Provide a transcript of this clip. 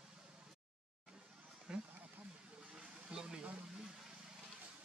លោកនេះ។